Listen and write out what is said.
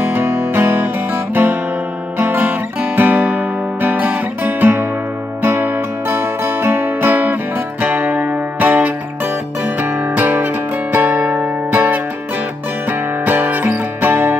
(no speech)